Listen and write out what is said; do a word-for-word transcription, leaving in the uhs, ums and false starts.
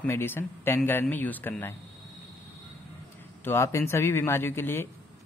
Medicine ten gallon में use करना है। तो आप इन सभी बीमारियों के लिए।